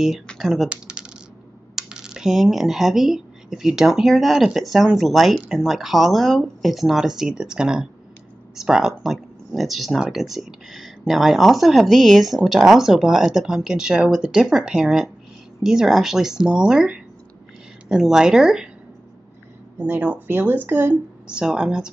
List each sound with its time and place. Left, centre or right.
0.4 s speech: centre
19.8 s speech: centre